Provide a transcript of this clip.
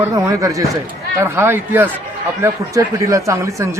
होणे गरजेचं आहे, कारण हा इतिहास आपल्या पुढच्या पिढीला चांगली संजीव.